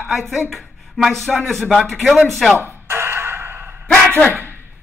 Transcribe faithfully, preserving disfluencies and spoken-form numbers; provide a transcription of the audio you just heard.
I think my son is about to kill himself. Patrick!